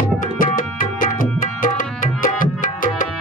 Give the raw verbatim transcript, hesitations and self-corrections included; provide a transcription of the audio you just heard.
(no speech)